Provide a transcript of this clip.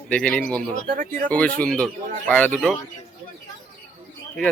দেখে নিন বন্ধুরা, খুবই সুন্দর পায়রা দুটো। ঠিক আছে।